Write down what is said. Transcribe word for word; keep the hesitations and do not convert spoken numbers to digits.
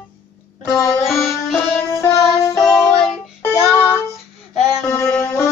Do, re, mi, fa, sol, la. And we.